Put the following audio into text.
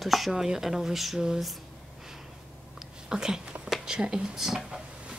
To show you LV shoes. Okay, check it.